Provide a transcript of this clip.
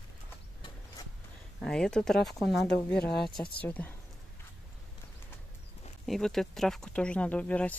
А эту травку надо убирать отсюда. И вот эту травку тоже надо убирать.